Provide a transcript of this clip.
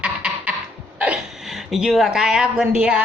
อยู่กับใครครับคนเดีย